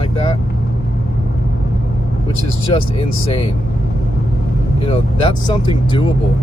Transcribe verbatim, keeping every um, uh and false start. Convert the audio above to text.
Like that, which is just insane. You know, that's something doable.